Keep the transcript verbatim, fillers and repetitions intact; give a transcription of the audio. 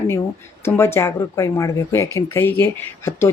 ನೀವು ತುಂಬ ಜಾಗರೂಕವಾಗಿ ಮಾಡಬೇಕು, ಯಾಕೆಂದ್ರೆ ಕೈಗೆ ಹತ್ತೋ.